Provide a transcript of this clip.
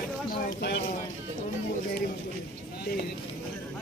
ఒక 2-3 డైరీ.